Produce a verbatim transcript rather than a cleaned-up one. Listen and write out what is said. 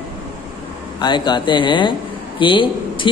आए कहते हैं कि।